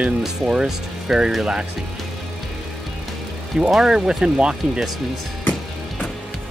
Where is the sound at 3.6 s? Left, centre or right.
Centre.